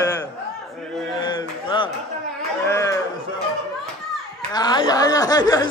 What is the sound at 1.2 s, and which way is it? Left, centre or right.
Speech, centre.